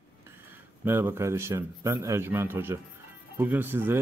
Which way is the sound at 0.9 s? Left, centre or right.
Centre.